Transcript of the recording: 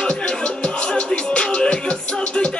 Shut these dumb niggas up, think.